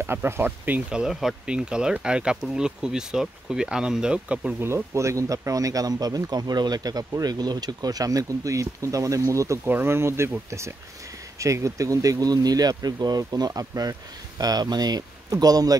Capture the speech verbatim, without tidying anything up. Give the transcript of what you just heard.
আপনার hot pink colour, hot pink colour. আর কাপড়গুলো খুবই সফট, খুবই আরামদায়ক কাপড়গুলো, পরে কিন্তু আপনারা অনেক আরাম পাবেন, কমফোর্টেবল একটা কাপড়। এগুলো হচ্ছে সামনে কিন্তু ঈদ কিন্তু আমাদের মূলত গরমের মধ্যেই পড়তেছে, সেই ক্ষেত্রে কিন্তু এগুলো নিলে আপনার কোনো আপনার মানে গরম লাগে।